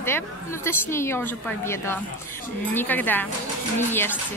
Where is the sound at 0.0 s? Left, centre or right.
Centre.